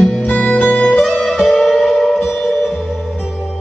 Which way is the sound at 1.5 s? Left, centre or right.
Centre.